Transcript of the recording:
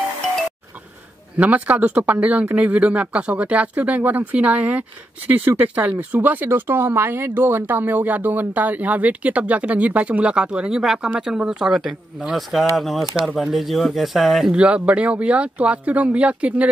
नमस्कार दोस्तों, पांडे जोन के नई वीडियो में आपका स्वागत है। आज के वीडियो में एक बार हम फिर आए हैं श्री शिव टेक्सटाइल में। सुबह से दोस्तों हम आए हैं, 2 घंटा हमें हो गया, 2 घंटा यहाँ वेट किए तब जाके रंजीत भाई से मुलाकात हुआ। रंजीत भाई, आपका हमारे चैनल पर स्वागत है। नमस्कार नमस्कार पांडे जी, और कैसा है? बढ़िया हो भैया। तो आज के वीडियो में भैया कितने